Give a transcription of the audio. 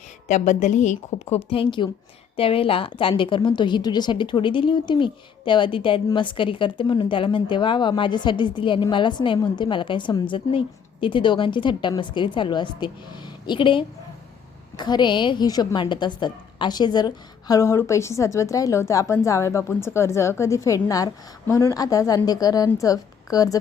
त्याबद्दलही खूप खूप thank you. त्यावेळेला चांदेकर म्हणतो, ही तुझ्यासाठी थोडी दिली होती मी. तेव्हा ती त्या मस्करी करते म्हणून त्याला म्हणते, वा वा, माझ्यासाठीच दिली आणि मलाच नाही म्हणते, मला काही समजत नाही. तिथे दोघांची थट्टा मस्करी चालू असते. इकडे खरे हिशोब मांडत असतात. असे जर हळूहळू पैसे साचवत राहिलो तर आपण जावई बापूंचं कर्ज कधी फेडणार, म्हणून आता चांदेकरांचं कर्ज.